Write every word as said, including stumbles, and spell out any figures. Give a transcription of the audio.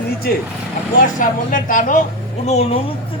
নিচে, আর কুয়াশা মরলে টানো কোনো অনুভূতি।